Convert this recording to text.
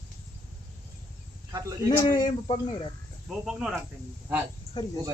ખાટલો નહીં, એમ પગ નહીં રાખતા. બહુ પગ નો રાખતા એની. હાલ. ખરી જશે.